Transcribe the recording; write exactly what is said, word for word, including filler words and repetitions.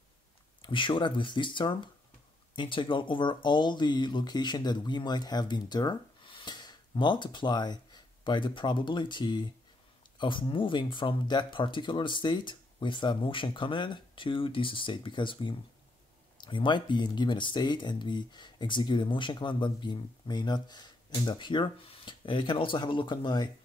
We show that with this term, integral over all the location that we might have been there, multiply by the probability of moving from that particular state with a motion command to this state, because we, we might be in given a state and we execute a motion command, but we may not end up here. Uh, you can also have a look on my